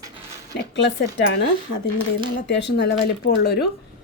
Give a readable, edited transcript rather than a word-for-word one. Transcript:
Necklace സെറ്റാണ്. അതിന് നല്ല അത്യാവശ്യം നല്ല വലിപ്പമുള്ളൊരു